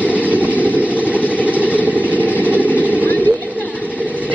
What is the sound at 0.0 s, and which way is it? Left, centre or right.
Vehicle, right.